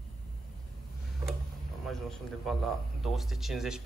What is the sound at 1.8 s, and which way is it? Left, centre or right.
A man's voice, centre.